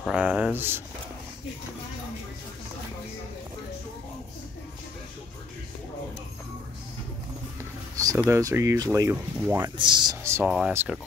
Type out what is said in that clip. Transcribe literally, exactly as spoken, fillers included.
Prize. So those are usually once. So I'll ask a